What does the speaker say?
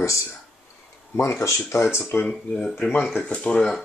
Манка считается той приманкой, которая